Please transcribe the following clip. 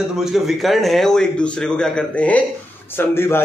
चतुर्भुज के विकर्ण हैं वो एक दूसरे को क्या करते हैं, समद्विभाजक।